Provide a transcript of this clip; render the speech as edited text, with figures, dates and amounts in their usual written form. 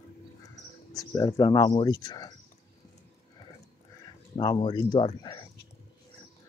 Sper că n-a murit. N-a murit, doarme.